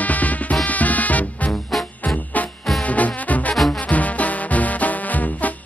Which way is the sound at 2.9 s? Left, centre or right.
Left.